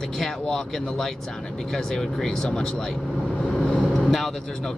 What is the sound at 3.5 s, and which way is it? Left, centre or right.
Vehicle, centre.